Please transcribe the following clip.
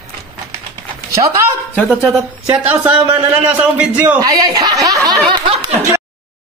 Shout out! Shout out, shout out. Shout out sa mga nananaw sa akong video. Ay, ay.